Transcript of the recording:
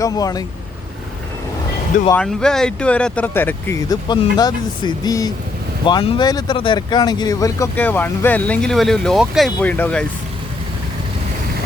പോവാണ്. ഇത് one way ആയിട്ട് വരെ എത്ര തിരക്ക്. ഇതിപ്പോ എന്താ ഇത് സ്ഥിതി? വൺ വേയിൽ ഇത്ര തിരക്കാണെങ്കിൽ ഇവർക്കൊക്കെ വൺ വേ അല്ലെങ്കിൽ വലിയ ലോക്കായി പോയിണ്ടാവും ഗൈസ്.